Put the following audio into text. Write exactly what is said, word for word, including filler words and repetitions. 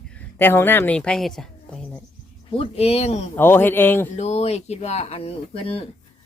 แต่ห้องน้ำนี่ไผเฮ็ดจ้ะไผเฮ็ดให้ พูดเอง โอ้เฮ็ดเอง โดยคิดว่าอันเพิ่น